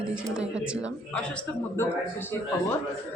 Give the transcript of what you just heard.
দিয়েছিল, তাই খাচ্ছিলাম। অসুস্থের মধ্যেও খুব খুশির খবর।